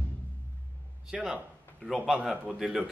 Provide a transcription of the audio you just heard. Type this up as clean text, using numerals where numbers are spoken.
Tjena! Robban här på Deluxe.